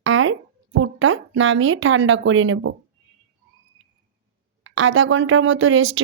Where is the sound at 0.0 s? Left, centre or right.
Right.